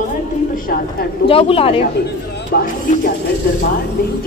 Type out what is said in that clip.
जाओ, बुला रहे हैं।